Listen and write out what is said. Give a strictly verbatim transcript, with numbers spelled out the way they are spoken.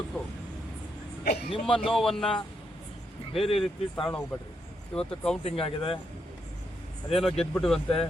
ನಿಮ್ಮ ನೋವನ್ನು ಬೇರೆ ರೀತಿ ತಗೊಂಡು ಹೋಗ್ಬೇಡ್ರಿ. ಇವತ್ತು ಕೌಂಟಿಂಗ್ ಆಗಿದೆ, ಅದೇನೋ ಗೆದ್ಬಿಟ್ಟುವಂತೆ.